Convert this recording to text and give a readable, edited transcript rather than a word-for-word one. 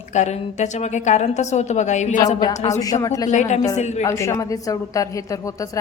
कारण त्याच्यामागे कारण तसं होतं बघा, इवलीचा बर्थडे सुद्धा खूप लेट आम्ही सेलिब्रेट केला. आयुष्यामध्ये चढ उतार हे तर होतच.